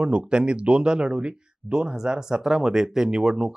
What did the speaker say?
निवडणूक त्यांनी दोनदा लढवली. 2017मध्ये ते निवडणूक.